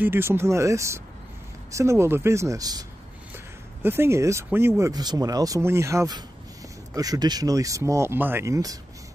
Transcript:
Do you do something like this? It's in the world of business. The thing is, when you work for someone else and when you have a traditionally smart mind,